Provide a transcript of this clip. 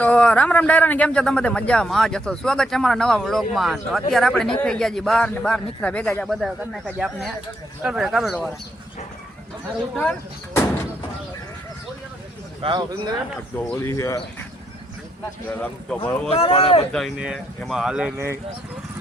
તો રામ રામ ડાયરાને, કેમ છો તમે બધા? મજામાં જ હશો. સ્વાગત છે અમારા નવા વ્લોગમાં. તો અત્યારે આપણે નીકળી ગયા છીએ બહાર ને બહાર નીકળ્યા ભેગા જ આ બધા કરી નાખ્યા છે આપને કલર કલર વાળા. તો હોળી છે એટલે રંગ તો ભરવો જ પડે બધાયને, એમાં હાલે નહીં.